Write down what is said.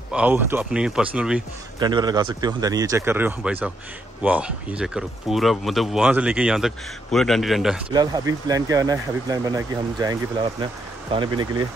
आओ तो अपनी पर्सनल भी टेंट वगैरह लगा सकते हो। Then ये चेक कर रहे हो भाई साहब, वाह ये चेक करो पूरा, मतलब वहाँ से लेके यहाँ तक पूरा टेंट ही टेंट है। फिलहाल अभी प्लान क्या आना है, अभी प्लान बना है कि हम जाएंगे फिलहाल अपना खाने पीने के लिए।